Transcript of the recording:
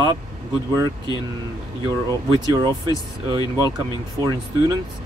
Good work with your office in welcoming foreign students.